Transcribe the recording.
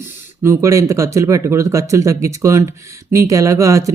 నువ్వు కూడా ఇంత ఖర్చులు పెట్టకూడదు, ఖర్చులు తగ్గించుకో అంటే నీకు ఎలాగో.